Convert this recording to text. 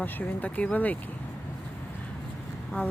Що він такий великий.